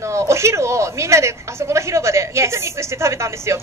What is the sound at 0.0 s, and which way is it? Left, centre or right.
A woman's voice, right.